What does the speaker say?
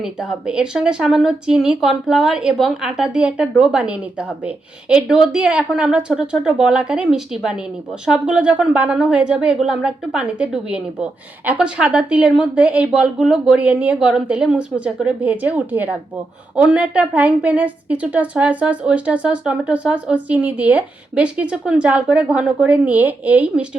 নিতে হবে। এর সঙ্গে সামান্য চিনি, কর্নফ্লাওয়ার এবং আটা দিয়ে একটা ডো বানিয়ে নিতে হবে। এই ডো দিয়ে এখন আমরা ছোট ছোট বল আকারে মিষ্টি বানিয়ে নিব। সবগুলো যখন বানানো হয়ে যাবে এগুলো আমরা একটু পানিতে ডুবিয়ে নিব। এখন সাদা তিলের মধ্যে এই বলগুলো গড়িয়ে নিয়ে গরম তেলে মুচমুচে করে ভেজে উঠিয়ে রাখবো। অন্য একটা ফ্রাইং প্যানে কিছুটা soya sauce, oyster sauce, tomato sauce ও চিনি দিয়ে বেশ কিছুক্ষণ জাল করে ঘন করে নিয়ে এই মিষ্টি।